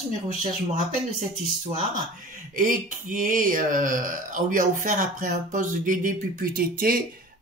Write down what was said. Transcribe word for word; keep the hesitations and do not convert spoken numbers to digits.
Mes recherches, je me rappelle de cette histoire, et qui est, euh, on lui a offert après un poste de Dédé Puputété.